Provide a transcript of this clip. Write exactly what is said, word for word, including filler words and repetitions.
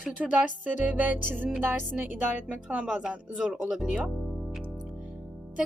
Kültür dersleri ve çizim dersini idare etmek falan bazen zor olabiliyor. Tek